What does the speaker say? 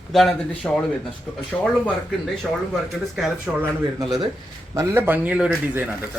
ഇതാണ് അതിന്റെ ഷോൾ വരുന്നത്. ഷോളും വർക്ക് ഉണ്ട്, ഷോളും വർക്ക് ഉണ്ട്. സ്കാലപ്പ് ഷോളാണ് വരുന്നുള്ളത്. നല്ല ഭംഗിയുള്ള ഒരു ഡിസൈനാണ് കേട്ടോ.